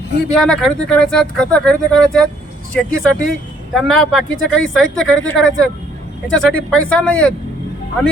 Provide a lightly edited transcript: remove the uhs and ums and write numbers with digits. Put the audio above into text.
बी बियाणं खरेदी करायचं आहेत, खतं खरेदी करायचे आहेत शेतीसाठी, त्यांना बाकीचे काही साहित्य खरेदी करायचे आहेत, याच्यासाठी पैसा नाही आहेत. आम्ही.